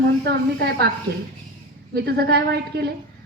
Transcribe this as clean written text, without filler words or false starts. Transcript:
म्हणतो, मी काय पाप केले, मी तुझं काय वाईट केले?